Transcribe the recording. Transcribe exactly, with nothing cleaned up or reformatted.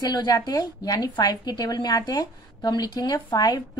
हो जाते हैं, यानी फाइव के टेबल में आते हैं, तो हम लिखेंगे फाइव।